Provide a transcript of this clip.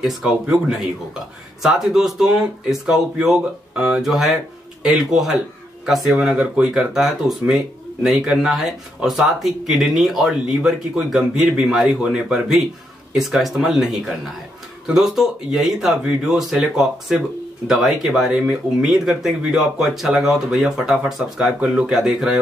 इसका उपयोग नहीं होगा। साथ ही दोस्तों इसका उपयोग जो है एल्कोहल का सेवन अगर कोई करता है तो उसमें नहीं करना है, और साथ ही किडनी और लीवर की कोई गंभीर बीमारी होने पर भी इसका इस्तेमाल नहीं करना है। तो दोस्तों यही था वीडियो सेलेकॉक्सिब दवाई के बारे में। उम्मीद करते हैं कि वीडियो आपको अच्छा लगा हो। तो भैया फटाफट सब्सक्राइब कर लो, क्या देख रहे हो।